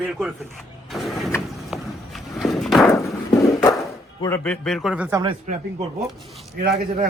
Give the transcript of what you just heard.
বের করে ফেলি, পুরোটা বের করে ফেলছে। আমরা স্ক্র্যাপিং করবো। এর আগে যেটা